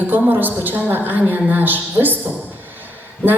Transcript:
Якому розпочала Аня наш виступ.